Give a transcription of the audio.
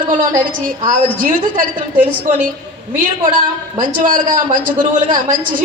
మార్గంలో నడిచి ఆవిడ జీవిత చరిత్రను తెలుసుకొని మీరు కూడా మంచివారుగా, మంచి గురువులుగా, మంచి.